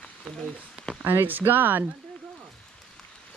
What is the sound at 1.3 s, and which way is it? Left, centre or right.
Speech, right.